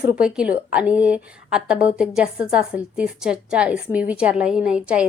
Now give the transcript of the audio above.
रुपये किलो आणि आत्ता बहुतेक जास्तच असेल, 30 40. मी विचारलाही नाही.